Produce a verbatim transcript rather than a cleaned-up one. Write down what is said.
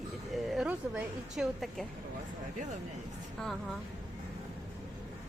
Е, Розове і чи отаке? Розовое. Белое у меня есть. Ага.